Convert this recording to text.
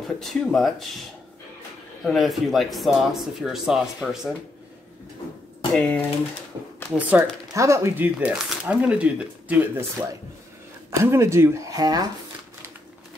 Put too much. I don't know if you like sauce, if you're a sauce person. And we'll start. How about we do this? I'm going to do it this way. I'm going to do half.